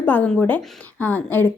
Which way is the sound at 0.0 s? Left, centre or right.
Left.